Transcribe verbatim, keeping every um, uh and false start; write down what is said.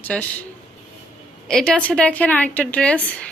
পঞ্চাশ। এটা আছে দেখেন আরেকটা ড্রেস।